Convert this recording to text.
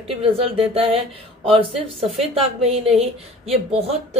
Result देता है और सिर्फ सफ़ेद दाग में ही नहीं, ये बहुत।